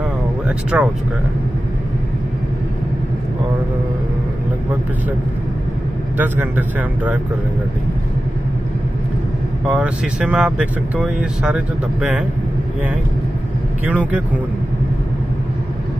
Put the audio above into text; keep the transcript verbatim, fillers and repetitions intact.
वो एक्स्ट्रा हो चुका है और लगभग पिछले दस घंटे से हम ड्राइव कर रहे हैं गाड़ी। और शीशे में आप देख सकते हो ये सारे जो धब्बे हैं ये हैं कीड़ों के खून।